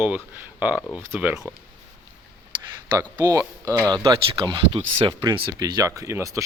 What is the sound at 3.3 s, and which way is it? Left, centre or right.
Speech, right.